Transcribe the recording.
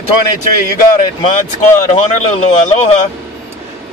23, you got it. Mod Squad, Honolulu, aloha.